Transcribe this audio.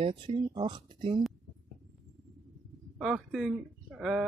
13, 18. 18.